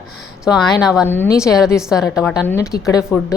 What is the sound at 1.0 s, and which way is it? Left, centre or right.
Speech, centre.